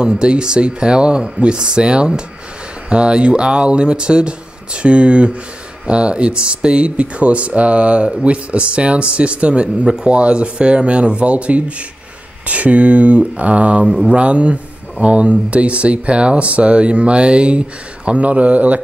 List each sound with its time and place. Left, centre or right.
0.0 s speech: right
9.8 s speech: centre
10.1 s speech: right